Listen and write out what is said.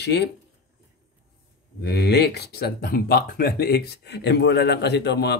Sheep leeks, isang tambak na leeks. Eh, mura lang kasi ito mga